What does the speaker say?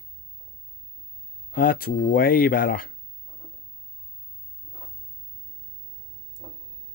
That's way better.